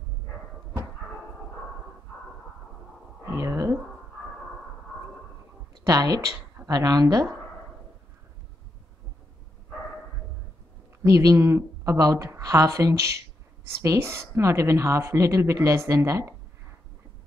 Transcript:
Here, tie it around the, leaving about half inch space, not even half, little bit less than that.